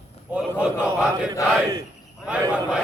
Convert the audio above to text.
อดทนต่อความเจ็บใจ ไม่หวั่นไหว